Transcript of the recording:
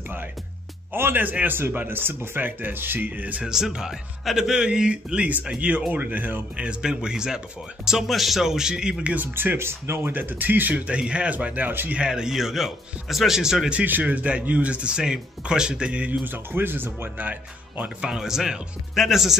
All that's answered by the simple fact that she is his senpai. At the very least, a year older than him and has been where he's at before. So much so, she even gives him tips knowing that the t-shirt that he has right now, she had a year ago. Especially certain teachers that uses the same questions that you used on quizzes and whatnot on the final exam. Not necessarily.